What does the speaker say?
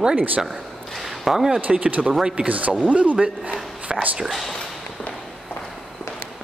Writing Center. But I'm going to take you to the right because it's a little bit faster.